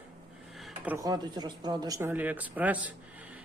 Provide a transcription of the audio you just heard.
Проходить розпродаж на AliExpress.